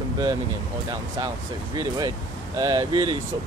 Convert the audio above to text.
Birmingham or down south, so it was really weird. Really sort of